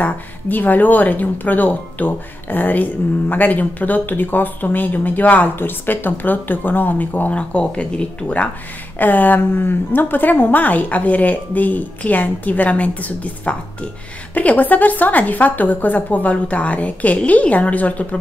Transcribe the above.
Di valore di un prodotto, magari di un prodotto di costo medio, medio-alto rispetto a un prodotto economico o a una copia addirittura, non potremo mai avere dei clienti veramente soddisfatti, perché questa persona di fatto che cosa può valutare? Che lì gli hanno risolto il problema.